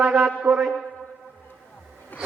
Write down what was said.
আঘাত করে।